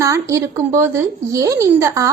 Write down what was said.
நான் இருக்கும்போது ஏன் இந்த